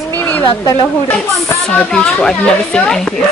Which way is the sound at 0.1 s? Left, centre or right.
Left.